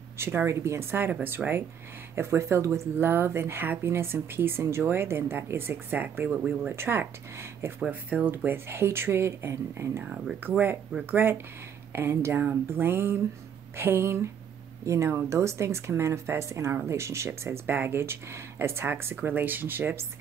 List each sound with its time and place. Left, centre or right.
0.2 s speech: right
2.1 s speech: right
8.5 s speech: right
10.0 s speech: centre
11.1 s speech: right